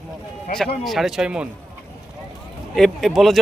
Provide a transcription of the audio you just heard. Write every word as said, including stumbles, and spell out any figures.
সা- সাড়ে ছয় মন। এ এ বলো।